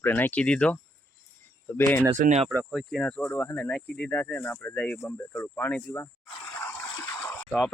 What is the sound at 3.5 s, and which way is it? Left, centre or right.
Speech, centre.